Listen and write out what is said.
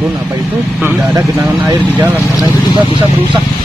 Apa itu tidak ada genangan air di jalan, karena itu juga bisa merusak.